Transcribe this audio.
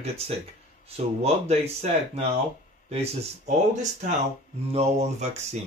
Get sick. So what they said now, they says all this town, no one vaccine.